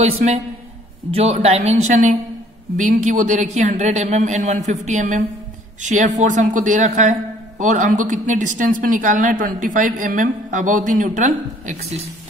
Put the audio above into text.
इसमें जो डायमेंशन है बीम की वो दे रखी है 100 mm and 150 mm। Shear force हमको दे रखा है और हमको कितने डिस्टेंस पे निकालना है, 25 mm above the neutral axis.